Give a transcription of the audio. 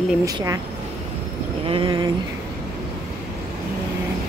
Madilim siya. Ayan. Ayan.